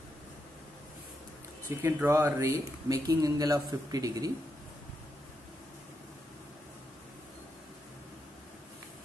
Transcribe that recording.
So you can draw a ray making angle of 50 degree.